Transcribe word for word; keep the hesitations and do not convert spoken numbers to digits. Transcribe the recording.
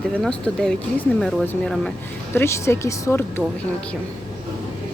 дев'яносто дев'ять різними розмірами. До речі, це якийсь сорт довгенький.